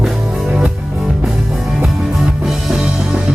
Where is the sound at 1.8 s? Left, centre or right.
Centre.